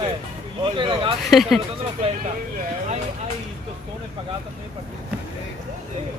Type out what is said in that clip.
Gli dico ai ragazzi che stanno dando l'offerta. Hai il tostone pagato a fine partita.